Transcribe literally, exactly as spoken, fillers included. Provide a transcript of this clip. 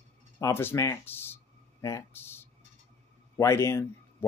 Office Max, Max, White Inn.